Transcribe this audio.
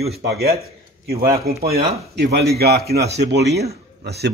O espaguete que vai acompanhar e vai ligar aqui na cebolinha,